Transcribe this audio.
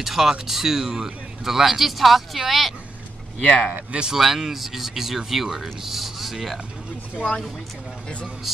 Talk to the lens. You just talk to it? Yeah, this lens is your viewers, so yeah. Why? Is it?